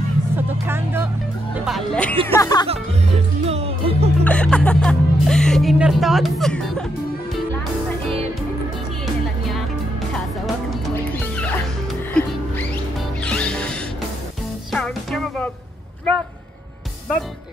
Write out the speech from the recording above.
Sto toccando le palle. No. Inner thoughts. E benvenuti nella mia casa. Welcome to my crib. Ciao, mi chiamo Bob. Bob. Bob.